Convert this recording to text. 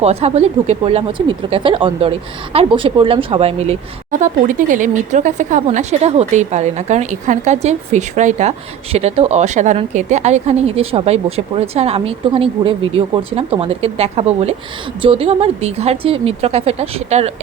কথা বলে ঢুকে পড়লাম হচ্ছে মিত্র ক্যাফের অন্দরে, আর বসে পড়লাম সবাই মিলে। বা পুরীতে গেলে মিত্র ক্যাফে খাবো না সেটা হতেই পারে না, কারণ এখানকার যে ফিশ ফ্রাইটা সেটা তো অসাধারণ খেতে। আর এখানে এই যে সবাই বসে পড়েছে, আর আমি একটুখানি ঘুরে ভিডিও করছিলাম তোমাদেরকে দেখাবো বলে। যদিও আমার দীঘার যে মিত্র ক্যাফেটা সেটার